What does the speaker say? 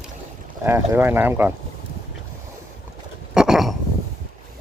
ไปว่ายน้ำก่อน